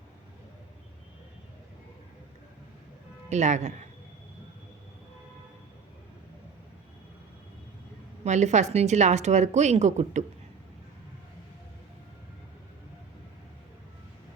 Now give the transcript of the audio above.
ఇలాగా మళ్ళీ ఫస్ట్ నుంచి లాస్ట్ వరకు ఇంకో కుట్టు.